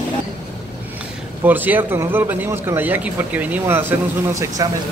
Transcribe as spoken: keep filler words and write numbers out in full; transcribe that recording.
Por cierto, nosotros venimos con la Jackie porque venimos a hacernos unos exámenes.